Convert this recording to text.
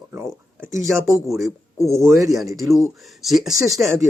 နော်အတီးခြားပုဂ္ဂိုလ်တွေကိုဝဲတွေကနေဒီလိုဇေ assistant အဖြစ်။